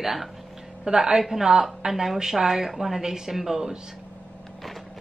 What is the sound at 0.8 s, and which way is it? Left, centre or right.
A woman's voice, centre.